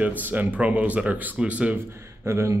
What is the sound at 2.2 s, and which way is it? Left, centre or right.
Speech, right.